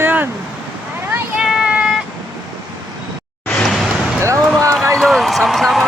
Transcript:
Yan. Aroya! Hello mga ka-idol, sama-sama.